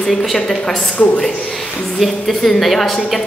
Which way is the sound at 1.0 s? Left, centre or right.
Left.